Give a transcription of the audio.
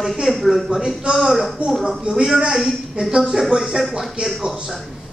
Ejemplo, y ponés todos los curros que hubieron ahí, entonces puede ser cualquier cosa.